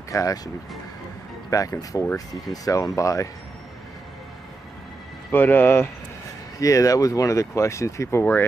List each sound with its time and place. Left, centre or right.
0.1 s speech: left
1.5 s speech: left
5.3 s speech: left
6.6 s speech: left